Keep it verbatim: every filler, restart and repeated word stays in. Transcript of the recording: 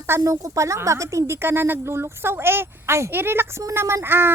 Tanong ko pa lang, bakit hindi ka na nagluluksaw eh? Ay. I-relax mo naman ah.